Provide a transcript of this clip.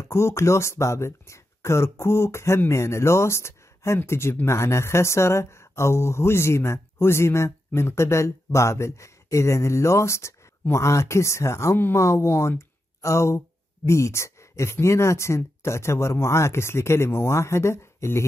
كركوك lost بابل. كركوك همين lost هم تجي بمعنى خسر أو هزم، هزم من قبل بابل. إذا ال lost معاكسها أما won أو beat، اثنيناتهن تعتبر معاكس لكلمة واحدة اللي هي.